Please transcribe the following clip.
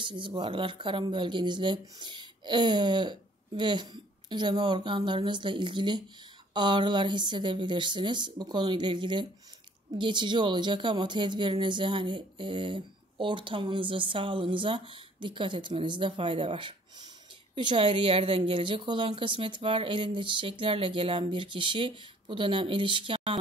Bu aralar karın bölgenizle ve üreme organlarınızla ilgili ağrılar hissedebilirsiniz. Bu konuyla ilgili geçici olacak ama tedbirinize, hani ortamınıza, sağlığınıza dikkat etmenizde fayda var. Üç ayrı yerden gelecek olan kısmet var. Elinde çiçeklerle gelen bir kişi bu dönem ilişki